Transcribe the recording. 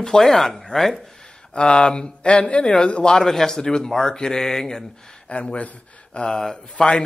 Plan, right? And a lot of it has to do with marketing and with finding.